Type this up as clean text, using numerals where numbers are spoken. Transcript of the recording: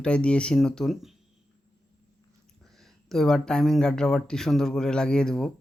দিয়েছি নতুন। তো এবার টাইমিং গার্ড রাবারটি সুন্দর করে লাগিয়ে দেবো।